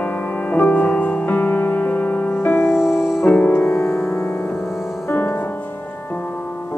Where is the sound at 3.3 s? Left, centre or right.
Left.